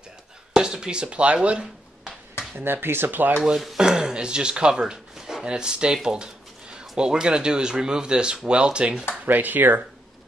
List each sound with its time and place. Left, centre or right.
0.5 s speech: centre
2.6 s speech: right
3.4 s speech: centre
9.2 s speech: right